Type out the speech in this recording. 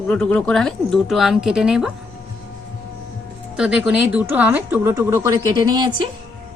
টুকরো টুকরো করে আমি দুটো আম কেটে নেব। তো দেখুন, এই দুটো আমের টুকরো টুকরো করে কেটে নিয়েছি।